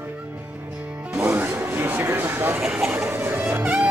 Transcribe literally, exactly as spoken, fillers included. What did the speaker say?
Mona.